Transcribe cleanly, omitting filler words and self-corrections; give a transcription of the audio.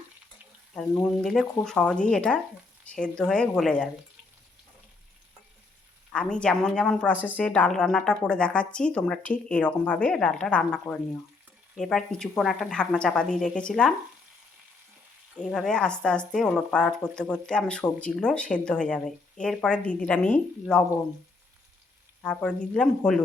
তাহলে নুন দিলে খুব সহজেই এটা সেদ্ধ হয়ে গলে যাবে। আমি যেমন যেমন প্রসেসে ডাল রান্নাটা করে দেখাচ্ছি, তোমরা ঠিক এরকমভাবে ডালটা রান্না করে নিও। এবার কিছুক্ষণ একটা ঢাকনা চাপা দিয়ে রেখেছিলাম। এইভাবে আস্তে আস্তে ওলট পালট করতে করতে আমার সবজিগুলো সেদ্ধ হয়ে যাবে। এরপরে দিয়ে দিলাম আমি লবণ, তারপরে দিয়ে দিলাম হলুদ।